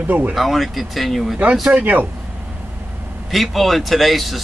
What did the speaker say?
Do with it. I want to continue with this. Continue. People in today's